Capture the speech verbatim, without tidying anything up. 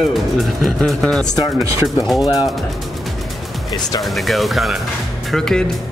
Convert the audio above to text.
It's starting to strip the hole out. It's starting to go kind of crooked.